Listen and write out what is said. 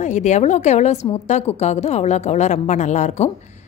இது எவ்வளோக்கு எவ்வளோ ஸ்மூத்தாக குக் ஆகுதோ அவ்வளோக்கு அவ்வளோ ரொம்ப நல்லாயிருக்கும்.